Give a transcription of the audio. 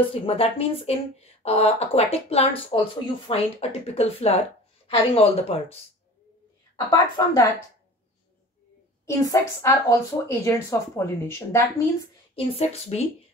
Stigma. That means in aquatic plants also you find a typical flower having all the parts. Apart from that, insects are also agents of pollination. That means insects भी